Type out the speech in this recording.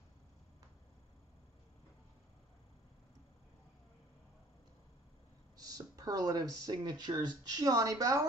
Superlative Signatures, Johnny Bower.